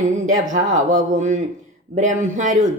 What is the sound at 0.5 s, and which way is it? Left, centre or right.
Speech, right.